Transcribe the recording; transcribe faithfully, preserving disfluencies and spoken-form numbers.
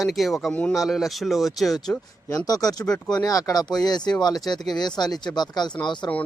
దానికి ఒక మూడు నాలుగు లక్షల్లో వచ్చేయచ్చు. ఎంతో ఖర్చు పెట్టుకొని అక్కడ పోయేసి వాళ్ళ చేతికి వీసాలు ఇచ్చి బతకాల్సిన అవసరం.